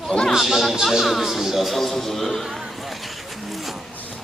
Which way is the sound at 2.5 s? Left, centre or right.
Centre.